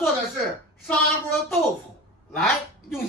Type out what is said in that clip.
做的是砂锅豆腐，来用。